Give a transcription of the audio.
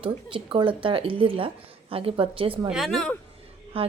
ಚಿಕ್ಕವಳ ಹತ್ರ ಇಲ್ಲಿಲ್ಲ, ಹಾಗೆ ಪರ್ಚೇಸ್ ಮಾಡಿದ್ವಿ.